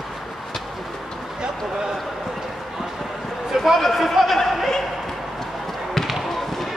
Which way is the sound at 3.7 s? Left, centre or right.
Centre.